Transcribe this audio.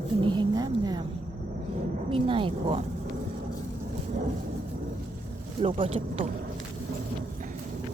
ตัวนี้แฮ่งงามงาม มีในพร้อม ลกเอาจักต้น